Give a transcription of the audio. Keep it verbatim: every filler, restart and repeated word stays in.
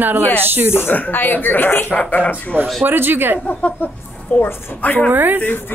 Not a lot of shooting. I agree. What did you get? Fourth. Fourth?